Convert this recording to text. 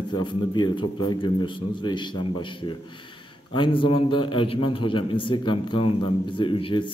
Etrafında bir yere toprağa gömüyorsunuz ve işlem başlıyor. Aynı zamanda Ercüment Hocam Instagram kanalından bize ücretsiz